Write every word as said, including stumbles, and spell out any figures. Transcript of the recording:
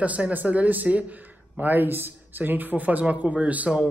Tá saindo essa D L C, mas se a gente for fazer uma conversão